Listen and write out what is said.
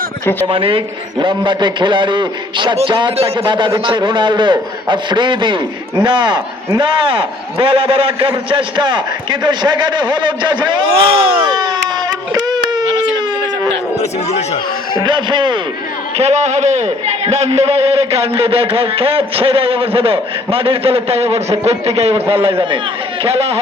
মানিক লম্বাটে খেলাড়ি সাজ্জাদ, তাকে বাধা দিচ্ছে রোনাল্ডো। আফ্রিদি, না না, বল আবার আক্রমণের চেষ্টা, কিন্তু সেখানে হলুদ জার্সি। রফি, খেলা হবে। নান্ডু ভাইয়ের কাণ্ড দেখো, খেত ছেড়ে পড়ছে তো মাটির তলে তাই পড়ছে, কোথেকে পড়ছে আল্লাহ জানে। খেলা।